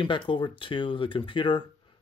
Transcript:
Back over to the computer.